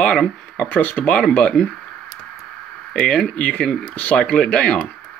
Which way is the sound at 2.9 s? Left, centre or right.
Centre.